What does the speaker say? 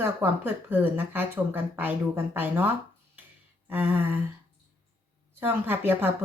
อความเพลิดเพลินนะคะ ชมกันไปดูกันไปเนาะ ช่องพาเปียพาเพ